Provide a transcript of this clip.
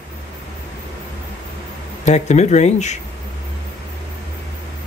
Back to mid-range.